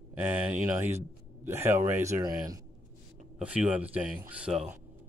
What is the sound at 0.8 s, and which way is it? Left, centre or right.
Speech, centre.